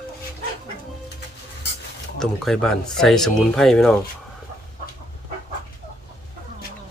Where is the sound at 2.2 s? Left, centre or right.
Centre.